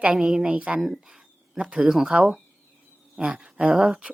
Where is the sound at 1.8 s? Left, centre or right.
Centre.